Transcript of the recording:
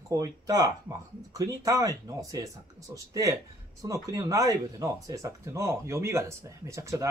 こういった、国単位の政策、そしてその国の内部での政策っていうのを読みがですね、めちゃくちゃ大